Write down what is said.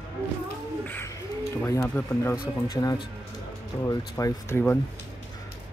तो भाई यहाँ पे 15 अगस्त का फंक्शन है आज, तो it's 531।